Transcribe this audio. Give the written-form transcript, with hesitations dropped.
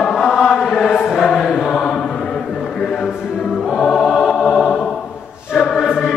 Highest heaven on earth, goodwill to all. Shepherds.